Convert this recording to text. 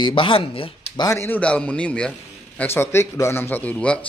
Bahan ya. Bahan ini udah aluminium ya. Exotic 2612.